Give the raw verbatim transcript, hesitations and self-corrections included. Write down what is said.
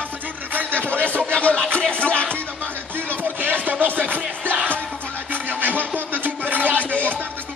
Soy un rebelde, por eso me hago la cresta. No me pidas más estilo, porque esto no se presta. Soy como la lluvia, mejor ponte su impermeable que portarte.